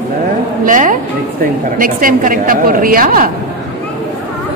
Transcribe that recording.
இல்ல? Next time கரெக்டா போடுறியா?